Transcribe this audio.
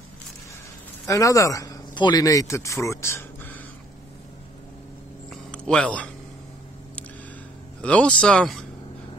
Another pollinated fruit. Well, those are